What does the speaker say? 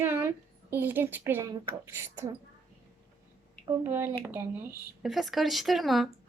Şu an ilginç bir renk oluştu. Bu böyle bir deney. Nefes karıştırma.